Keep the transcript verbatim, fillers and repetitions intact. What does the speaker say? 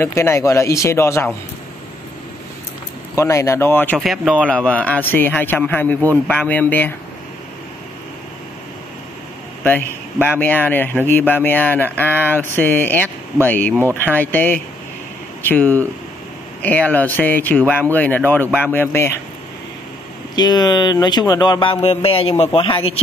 Cái này gọi là i xê đo dòng. Con này là đo cho phép đo là a xê hai trăm hai mươi vôn ba mươi ampe. Đây, ba mươi A này, nó ghi ba mươi A là a xê ét bảy một hai T trừ lờ xê trừ ba mươi là đo được ba mươi ampe. Chứ nói chung là đo ba mươi ampe nhưng mà có hai cái.